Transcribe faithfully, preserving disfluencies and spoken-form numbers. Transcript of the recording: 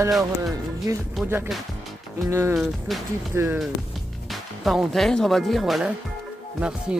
Alors, euh, juste pour dire une petite euh, parenthèse, on va dire, voilà. Merci.